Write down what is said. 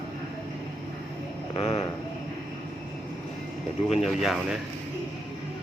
เดี๋ยวดูกันยาวๆนะ